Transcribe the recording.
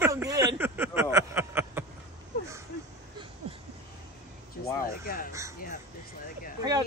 Feel good. Oh. Wow. Just let it go. Yeah, just let it go. I got.